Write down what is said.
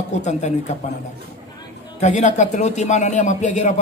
Kutan tanu i kapanadaka. Kagina katelu timan a nia mapia gaid a.